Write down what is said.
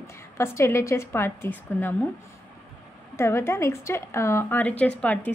First LHS part తీసుకుందాము, తర్వాత next RHS part.